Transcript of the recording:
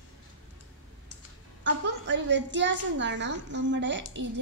അപ്പം ഒരു വ്യത്യാസം കാണാം നമ്മുടെ ഇത്.